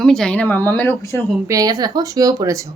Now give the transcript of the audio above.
আমি জানি না, মাম্মামেরও ভীষণ ঘুম পেয়ে গেছে, দেখো শুয়েও পড়েছে।